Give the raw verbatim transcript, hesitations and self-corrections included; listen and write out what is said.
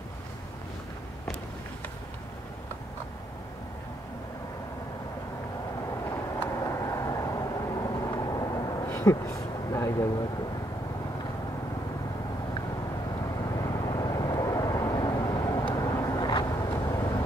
Nah, ya aku.